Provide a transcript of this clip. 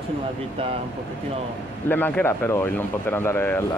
Una vita un pochettino. Le mancherà però il non poter andare.